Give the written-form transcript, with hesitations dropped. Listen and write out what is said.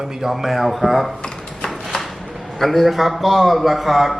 ไม่มีย้อมแมวครับ อันนี้นะครับก็ราคา